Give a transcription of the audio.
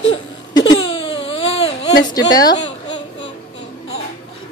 Mr. Bill?